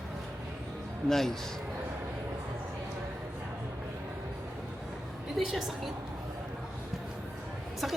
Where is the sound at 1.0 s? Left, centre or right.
Centre.